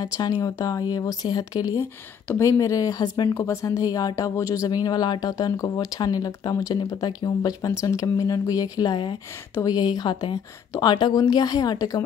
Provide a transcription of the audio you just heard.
अच्छा नहीं होता ये वो सेहत के लिए। तो भाई मेरे हस्बैंड को पसंद है ये आटा, वो जो ज़मीन वाला आटा होता है उनको वो अच्छा नहीं लगता, मुझे नहीं पता क्यों, बचपन से उनकी अम्मी ने उनको ये खिलाया है तो वो यही खाते हैं। तो आटा गूंद गया है, आटे को।